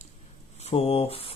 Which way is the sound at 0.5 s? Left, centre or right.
Left.